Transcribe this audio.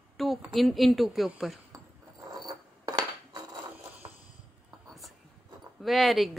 To in to के ऊपर। Very.